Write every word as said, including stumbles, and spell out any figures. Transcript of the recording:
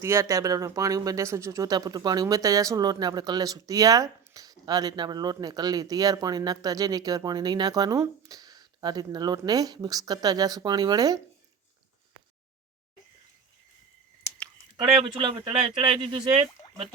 તૈયાર. ત્યારબાદ આપણે પાણી ઉમેરી દઈશું. જોતા પૂરતું પાણી ઉમેરતા જઈશું. લોટને આપણે કરી લઈશું તૈયાર. આ રીતના આપણે લોટને કરી લઈએ તૈયાર. પાણી નાખતા જઈને એક વાર પાણી નહીં નાખવાનું. આ રીતના લોટને મિક્સ કરતા જઈશું પાણી વડે. કઢાઈ ચૂલા પર ચડાવી ચડાવી દીધું છે.